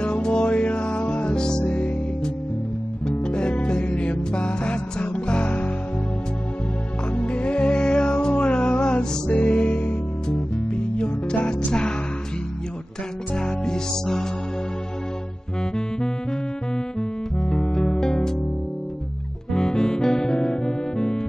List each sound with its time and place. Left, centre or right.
0.0 s music: left
1.6 s music: left
3.1 s music: left
7.2 s music: left
10.7 s music: left
13.4 s music: centre
17.4 s music: centre
19.5 s music: centre